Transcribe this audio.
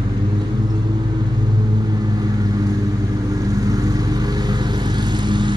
(no speech)